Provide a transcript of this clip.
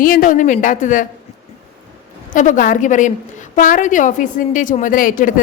നീ എന്താ ഒന്നും മിണ്ടാത്തത്? അപ്പോൾ ഗാർഗി പറയും, പാർവതി ഓഫീസിന്റെ ചുമതല ഏറ്റെടുത്തത്.